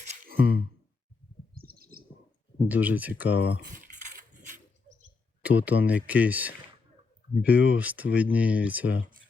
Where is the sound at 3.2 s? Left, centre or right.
Left.